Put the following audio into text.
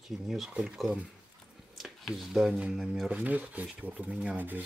Несколько изданий номерных, то есть вот у меня.